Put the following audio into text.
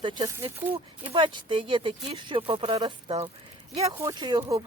Часнику, і бачите, є такі, що попроростав. Я хочу його.